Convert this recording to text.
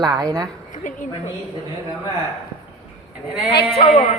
หลายนะ เป็นอิน วันนี้เสนอคำว่า Extrovert.